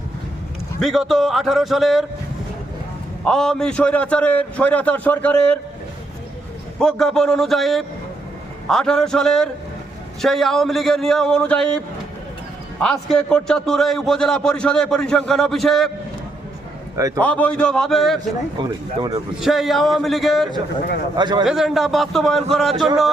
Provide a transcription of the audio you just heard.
বিগত 18 সালের আওয়ামী স্বৈরাচার সরকারের প্রজ্ঞাপন অনুযায়ী 18 সালের সেই আওয়ামী লীগের নিয়ম অনুযায়ী আজকে কোটচাঁদপুর এই উপজেলা পরিষদে পরিসংখ্যান অফিসে অবৈধভাবে সেই আওয়ামী লীগের এজেন্ডা বাস্তবায়ন করার জন্য।